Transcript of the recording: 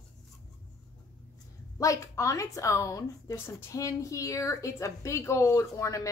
Like on its own, there's some tin here. It's a big old ornament.